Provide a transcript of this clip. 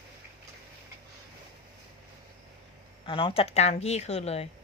อ่ะน้องจัดการพี่คืนเลย